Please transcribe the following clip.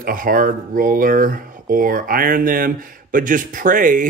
A hard roller or iron them, but just pray.